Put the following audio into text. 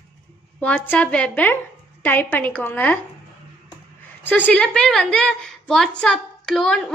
WhatsApp வெப்பை type பண்ணிக்கோங்க. So சில பேர் வந்து வாட்ஸ்அப் க்ளோன்.